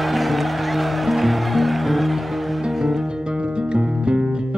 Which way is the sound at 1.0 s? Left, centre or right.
Centre.